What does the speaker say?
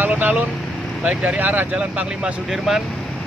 Alun-alun, baik dari arah Jalan Panglima Sudirman,